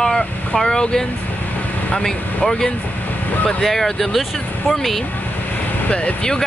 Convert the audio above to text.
car organs. I mean organs, but they are delicious for me. But if you guys